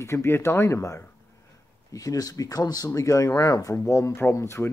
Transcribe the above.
You can be a dynamo. You can just be constantly going around from one problem to